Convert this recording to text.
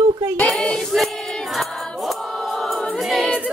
Вийшли на вогник.